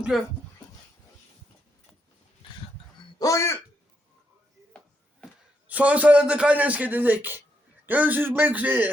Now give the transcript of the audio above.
Hayır. Son sırada Gunners gelecek. Görüşmek üzere.